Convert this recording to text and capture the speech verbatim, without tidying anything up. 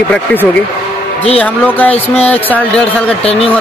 Practice होगी? जी, हम लोग का इसमें एक साल डेढ़ साल का ट्रेनिंग।